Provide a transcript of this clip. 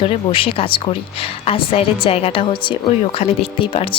বসে কাজ করি। আর স্যারের জায়গাটা হচ্ছে ওই ওখানে দেখতেই পারছো।